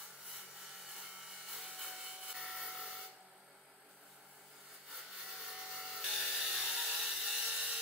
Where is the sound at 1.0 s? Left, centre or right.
Centre.